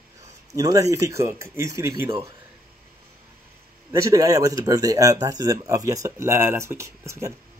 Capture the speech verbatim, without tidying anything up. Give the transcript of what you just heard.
You know that if he cook, he's Filipino. That's the guy I went to the birthday uh, baptism of yes la, last week, last weekend.